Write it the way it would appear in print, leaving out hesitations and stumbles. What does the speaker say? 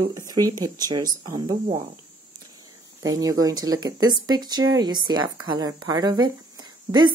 Three pictures on the wall. Then you're going to look at this picture. You see I've colored part of it. This